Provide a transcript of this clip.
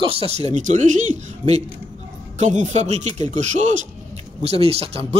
Ça c'est la mythologie, mais quand vous fabriquez quelque chose, vous avez certains